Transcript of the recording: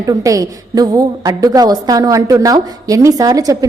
అంటుంటే నువ్వు అడ్డుగా వస్తాను అంటున్నావు. ఎన్నిసార్లు చెప్పినా.